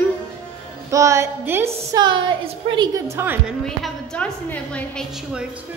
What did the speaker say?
But this is pretty good time, and we have a Dyson Airblade HUO2.